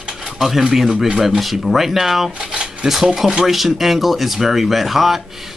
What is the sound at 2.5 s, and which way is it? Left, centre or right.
Shuffling cards, right.